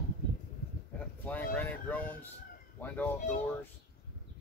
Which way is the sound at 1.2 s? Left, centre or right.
Centre.